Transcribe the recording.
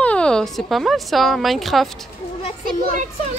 Oh, c'est pas mal ça, Minecraft. C'est pour mettre son.